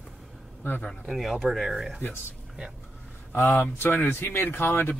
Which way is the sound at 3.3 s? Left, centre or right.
Left.